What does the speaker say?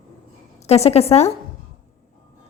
கசகசா.